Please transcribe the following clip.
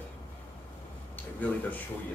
It really does show you.